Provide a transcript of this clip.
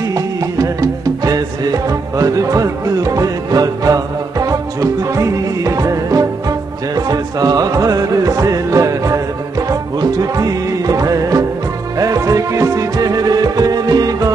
है, जैसे पर्वत पे घटा झुकती है, जैसे सागर से लहर उठती है, ऐसे किसी चेहरे पे।